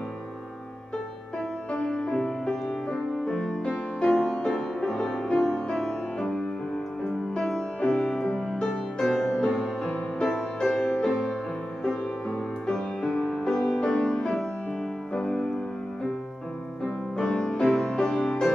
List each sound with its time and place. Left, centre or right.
1.7 s music: centre
7.8 s music: centre
9.0 s music: centre
9.8 s music: left
10.2 s music: centre
17.2 s music: centre